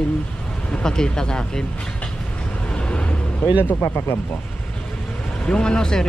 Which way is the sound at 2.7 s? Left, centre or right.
Left.